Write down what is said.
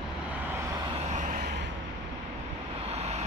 (no speech)